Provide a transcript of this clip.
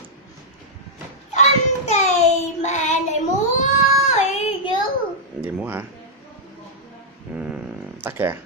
Anh thì mà này múa dữ. Gì múa hả? Ừ, tắt kìa.